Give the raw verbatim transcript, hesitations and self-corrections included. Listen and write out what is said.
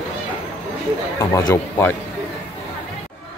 甘じょっぱい。